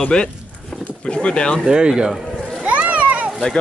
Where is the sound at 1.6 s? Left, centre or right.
Right.